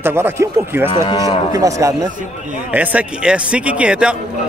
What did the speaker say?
Agora aqui um pouquinho, essa daqui é um pouquinho mais caro, né? Essa aqui é 5.500.